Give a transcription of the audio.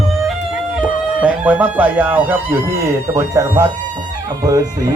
แห่งมวยมั่มปลายาวครับอยู่ที่ตำบลจักรพรรดิอำเภอศรี